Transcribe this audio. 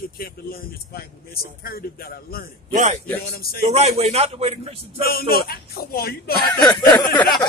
Camp to learn this Bible, man. It's imperative that I learn it. Right. You know what I'm saying? The right way, not the way the Christian church No, come on. You know I don't.